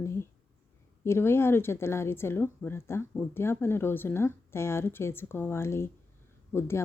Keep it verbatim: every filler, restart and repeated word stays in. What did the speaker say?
ఇరవై ఆరు జతల అరిసెలు వ్రత ఉద్యాపన రోజున తయారు చేసుకోవాలి. ఉద్యా.